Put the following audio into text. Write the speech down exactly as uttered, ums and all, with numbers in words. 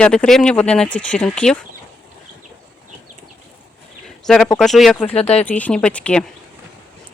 Гривнів, одинадцять черенків. Зараз покажу, як виглядають їхні батьки.